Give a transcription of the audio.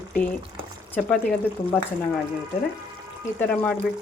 ರೊಟ್ಟಿ, ಚಪಾತಿಗಂತೂ ತುಂಬ ಚೆನ್ನಾಗಿರುತ್ತದೆ. ಈ ಥರ ಮಾಡಿಬಿಟ್ಟು.